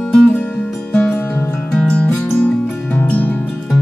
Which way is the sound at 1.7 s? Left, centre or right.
Centre.